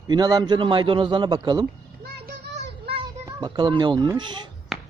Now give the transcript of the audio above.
Ünal amcanın maydanozlarına bakalım. Maydanoz, maydanoz. Bakalım ne olmuş.